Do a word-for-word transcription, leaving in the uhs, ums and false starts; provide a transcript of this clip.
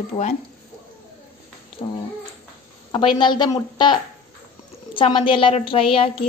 പോവാൻ. സോ അപ്പോൾ ഇന്നലത്തെ മുട്ട ചമ്മന്തി എല്ലാവരും ട്രൈ ആക്കി.